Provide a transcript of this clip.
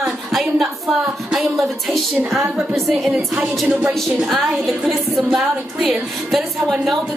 I am not fly, I am levitation. I represent an entire generation. I hear the criticism loud and clear. That is how I know that.